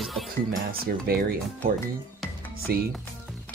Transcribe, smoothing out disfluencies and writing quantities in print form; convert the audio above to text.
Aku mask are very important. See?